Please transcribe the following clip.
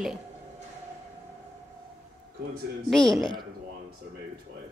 Coincidence Really? Happens once or maybe twice.